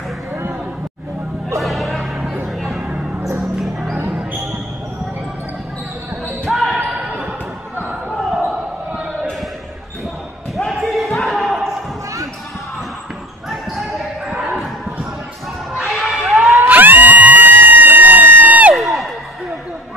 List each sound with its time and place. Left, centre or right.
1.6 s a sound: centre
3.5 s music: centre
6.5 s basketball bounce: centre
10.7 s basketball bounce: centre
13.5 s basketball bounce: centre
15.9 s crowd: centre
16.3 s a sound: centre
16.6 s crowd: right
18.8 s a sound: centre